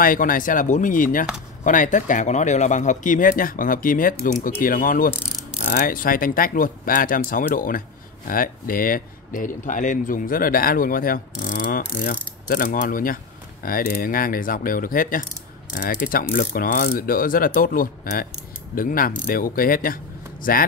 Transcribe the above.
Con này sẽ là 40.000 nhá. Con này tất cả của nó đều là bằng hợp kim hết nhá, bằng hợp kim hết, dùng cực kỳ là ngon luôn. Đấy, xoay tanh tách luôn, 360 độ này. Đấy, để điện thoại lên dùng rất là đã luôn các bác thấy không? Đó, thấy không? Rất là ngon luôn nhá. Đấy, để ngang để dọc đều được hết nhá. Đấy, cái trọng lực của nó đỡ rất là tốt luôn. Đấy, đứng nằm đều ok hết nhá. Giá.